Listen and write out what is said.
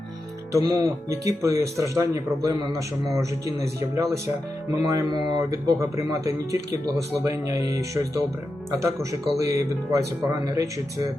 Тому, які б страждання і проблеми в нашому житті не з'являлися, ми маємо від Бога приймати не тільки благословення і щось добре, а також і коли відбуваються погані речі, це